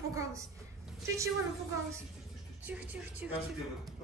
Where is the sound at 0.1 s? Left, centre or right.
Centre.